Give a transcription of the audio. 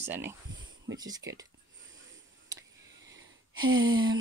Any, which is good.